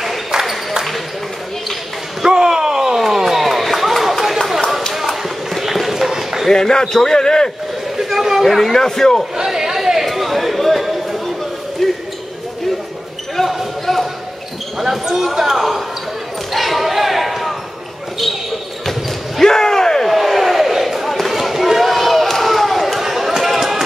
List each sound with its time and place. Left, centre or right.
2.3 s a sound: right; by 4.4 s centre
5.0 s run: centre
6.5 s a man's voice: left
8.0 s chatter: centre
8.5 s a man's voice: centre
8.7 s a man's voice: centre
9.5 s chatter: centre
10.0 s a sound: centre
11.8 s basketball bounce: centre
13.4 s basketball bounce: centre
15.1 s speech: centre
16.5 s basketball bounce: centre
19.4 s slam: centre
20.1 s a sound: centre